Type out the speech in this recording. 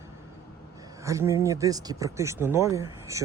Гальмівні диски практично нові. Ще